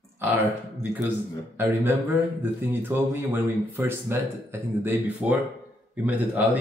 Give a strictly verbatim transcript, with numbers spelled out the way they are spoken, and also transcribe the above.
R, because Yeah. I remember the thing he told me when we first met, I think the day before we met at Ali.